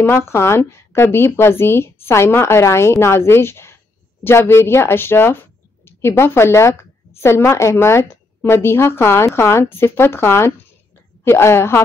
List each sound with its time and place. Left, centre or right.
0.0 s speech: left